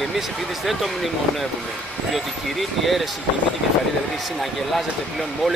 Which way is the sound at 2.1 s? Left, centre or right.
Centre.